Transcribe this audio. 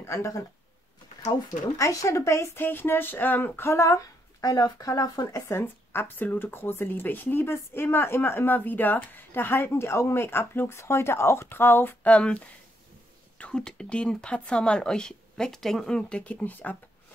Anderen kaufe. Eyeshadow Base technisch, Color, I Love Color von Essence. Absolute große Liebe. Ich liebe es immer, immer, immer wieder. Da halten die Augen-Make-up-Looks heute auch drauf. Tut den Patzer mal euch wegdenken, der geht nicht ab.